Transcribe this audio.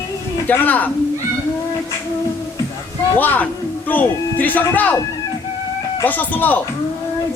Camera 1 2 3 shot উঠাও। বসো, slow.